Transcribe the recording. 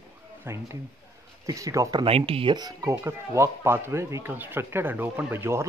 1962, after 90 years, Gokak walk pathway reconstructed and opened by Jawaharlal.